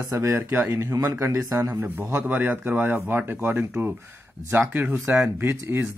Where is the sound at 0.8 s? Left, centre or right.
Right.